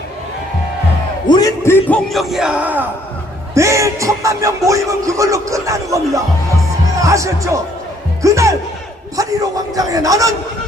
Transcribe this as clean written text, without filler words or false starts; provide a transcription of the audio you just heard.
우린 비폭력이야. 내일 1,000만 명 모이면 그걸로 끝나는 겁니다. 아셨죠? 그날 8.15 광장에 나는.